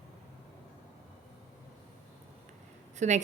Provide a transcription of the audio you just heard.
So next.